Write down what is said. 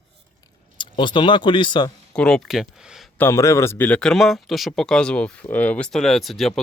Основна куліса коробки, там реверс біля керма, то що показував, виставляється діапазон.